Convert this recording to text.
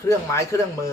เครื่องไม้เครื่องมือ